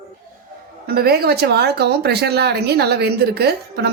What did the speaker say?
நம்ம வேக வச்ச வாழைக்காவும் ப்ரெஷர்லாம் அடங்கி நல்லா வெந்திருக்கு. இப்போ நம்ம